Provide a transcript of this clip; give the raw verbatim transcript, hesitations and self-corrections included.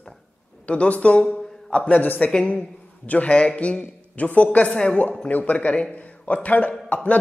तो दोस्तों अपना जो सेकंड जो है कि जो फोकस है वो अपने ऊपर करें, और थर्ड अपना।